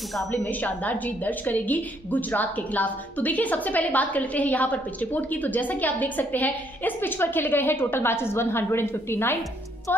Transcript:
मुकाबले में शानदार जीत दर्ज करेगी गुजरात के खिलाफ। तो देखिए, सबसे पहले बात कर लेते हैं यहाँ पर पिच रिपोर्ट की। तो जैसा कि आप देख सकते हैं, इस पिच पर खेले गए हैं टोटल मैचेस 159।